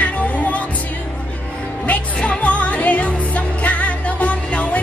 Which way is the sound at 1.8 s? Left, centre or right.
Left.